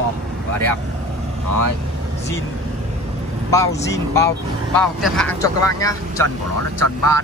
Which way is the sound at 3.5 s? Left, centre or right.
Centre.